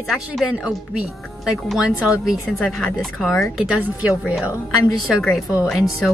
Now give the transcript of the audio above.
It's actually been a week, like one solid week since I've had this car. It doesn't feel real. I'm just so grateful and so